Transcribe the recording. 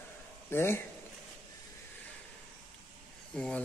Ne.